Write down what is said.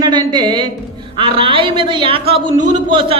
అంటే ఆ రాయి మీద యాకోబు నూనె పోసాడు.